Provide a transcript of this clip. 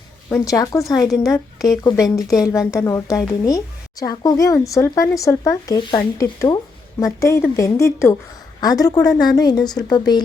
ಒಂದು ಚಾಕು ಸಹಾಯದಿಂದ ಕೇಕು ಬೆಂದಿದೆ ಅಲ್ವಾ ಅಂತ ನೋಡ್ತಾ ಇದ್ದೀನಿ. ಚಾಕುಗೆ ಒಂದು ಸ್ವಲ್ಪನೇ ಸ್ವಲ್ಪ ಕೇಕ್ ಅಂಟಿತ್ತು, ಮತ್ತು ಇದು ಬೆಂದಿತ್ತು. ಆದರೂ ಕೂಡ ನಾನು ಇನ್ನೊಂದು ಸ್ವಲ್ಪ ಬೇಯಲಿ.